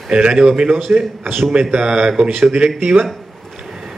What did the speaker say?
En el año 2011 asume esta comisión directiva.